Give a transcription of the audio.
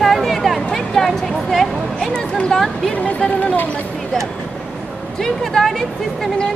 Yeterli eden tek gerçekse en azından bir mezarının olmasıydı. Türk adalet sisteminin